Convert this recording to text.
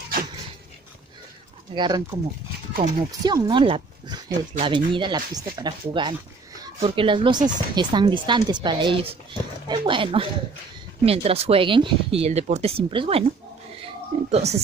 Agarran como opción, ¿no? La avenida, la pista para jugar, porque las losas están distantes para ellos. Bueno, mientras jueguen, y el deporte siempre es bueno. Entonces.